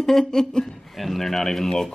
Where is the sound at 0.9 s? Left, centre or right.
Centre.